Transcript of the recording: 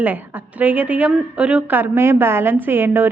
അല്ലേ? അത്രയധികം ഒരു കർമ്മയെ ബാലൻസ് ചെയ്യേണ്ട.